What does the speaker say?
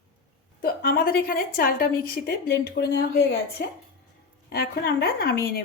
তো আমাদের এখানে চালটা মিক্সিতে ব্লেন্ড করে নেওয়া হয়ে গেছে, এখন আমরা নামিয়ে নেব।